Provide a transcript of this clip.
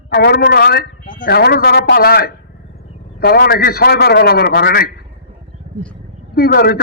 আমার মনে হয় এখনো যারা পালায় তারা অনেকে 6 বার পালাবার পারে নাই, দুইবার হইতে।